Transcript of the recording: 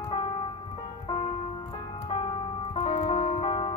(no speech)